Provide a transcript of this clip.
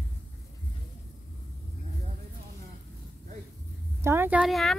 Cho nó chơi đi anh.